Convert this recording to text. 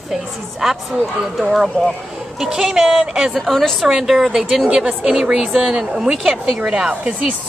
Face. He's absolutely adorable. He came in as an owner surrender. They didn't give us any reason, and we can't figure it out because he's